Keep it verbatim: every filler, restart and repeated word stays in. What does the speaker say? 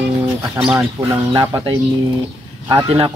Kasamaan po ng napatay ni ate na.